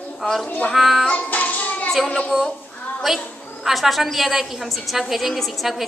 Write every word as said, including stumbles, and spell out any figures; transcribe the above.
और वहाँ से उन लोग को वही आश्वासन दिया गया कि हम शिक्षक भेजेंगे, शिक्षक भेजेंगे।